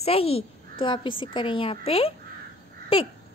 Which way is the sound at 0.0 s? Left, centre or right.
Left.